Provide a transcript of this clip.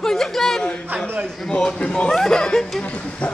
Nhích lên. 20, 11, 11.